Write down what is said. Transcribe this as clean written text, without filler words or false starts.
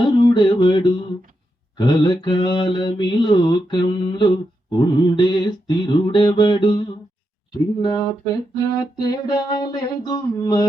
నరుడెవడు? కలకాలమి లోకంలో ఉండే స్థిరుడెవడు? చిన్న పెద్ద తేడా లేదు.